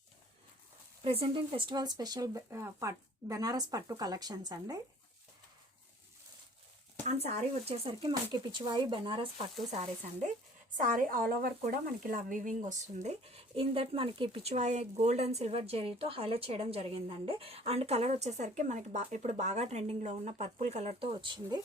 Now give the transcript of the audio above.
Presenting festival special Banaras పట్టు collections అండి. And sari వచ్చేసరికి మనకి పిచ్చివాయి బెనారస్ పట్టు శారీస్ అండి. శారీ ఆల్ ఓవర్ కూడా మనకి ఇలా వీవింగ్ వస్తుంది. ఇన్ that మనకి పిచ్చివాయి gold and silver జరీతో హైలైట్ చేయడం జరిగిందండి. అండ్ కలర్ వచ్చేసరికి మనకి ఇప్పుడు బాగా ట్రెండింగ్లో ఉన్న పర్పుల్ కలర్తో వచ్చింది.